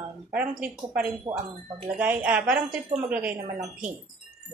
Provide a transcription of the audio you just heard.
Parang trip ko pa rin po ang paglagay. Parang trip ko maglagay naman ng pink.